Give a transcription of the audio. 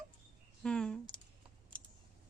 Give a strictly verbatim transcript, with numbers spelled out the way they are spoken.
হুম।